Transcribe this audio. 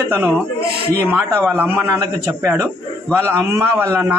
తను ఈ మాట వాళ్ళ అమ్మ నాన్నకు చెప్పాడు. వాళ్ళ అమ్మ వాళ్ళ